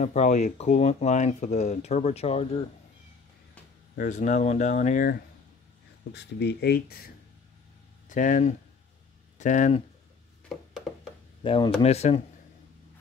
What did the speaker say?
Probably a coolant line for the turbocharger. There's another one down here. Looks to be 8, 10, 10. That one's missing.